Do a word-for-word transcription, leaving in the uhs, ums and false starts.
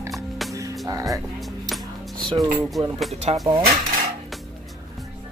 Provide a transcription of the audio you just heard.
All right. So go ahead and put the top on.